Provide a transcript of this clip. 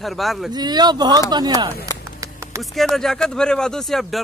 हर बार लगती है। जी बहुत बढ़िया। उसके नजाकत भरे वादों से आप डर।